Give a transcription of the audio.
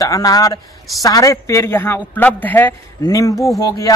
अनार, सारे पेड़ यहाँ उपलब्ध है। नींबू हो गया।